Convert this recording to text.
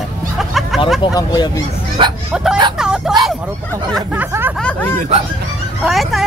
Marupok ang Kuya Vince. Oto, ito, oto eh. Marupok ang Kuya Vince. Ayun yun. Oh, ito,